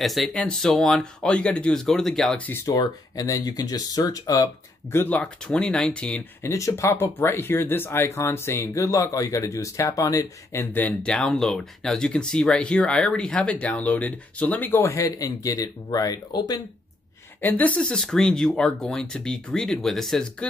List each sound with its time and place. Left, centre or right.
0.0 s speech: centre
2.8 s speech: left
5.1 s speech: centre
6.4 s speech: left
10.5 s speech: left
11.1 s speech: centre; by 14.9 s left
14.9 s speech: left
17.4 s speech: left